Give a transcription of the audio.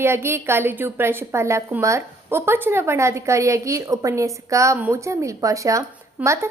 College ಪ್ರಾಂಶುಪಾಲ ಕುಮಾರ್, ಉಪಚುನಾವಣಾಧಿಕಾರಿಯಾಗಿ ಉಪನ್ಯಾಸಕ ಮುಜಾಮಿಲ್ ಪಾಷಾ, ಮತ.